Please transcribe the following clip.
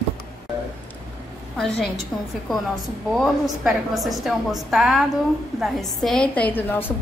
Ó, gente, como ficou o nosso bolo. Espero que vocês tenham gostado da receita e do nosso